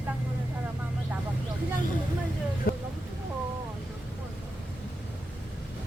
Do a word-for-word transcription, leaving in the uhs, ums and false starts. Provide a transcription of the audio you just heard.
담그는 사람 아마 나밖에 없어. 그냥도 못 만져요. 이거 너무 뜨거워. 이거 뜨거워서.